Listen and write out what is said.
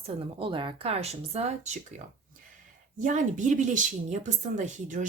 Tanımı olarak karşımıza çıkıyor. Yani bir bileşiğin yapısında hidrojen